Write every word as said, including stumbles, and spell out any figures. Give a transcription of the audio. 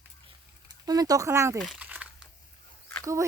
มันมันตกข้างล่างติ คือบ่